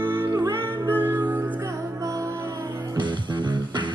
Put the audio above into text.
When balloons go by.